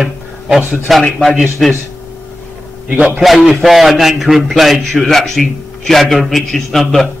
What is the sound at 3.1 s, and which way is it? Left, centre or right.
A man's voice, centre.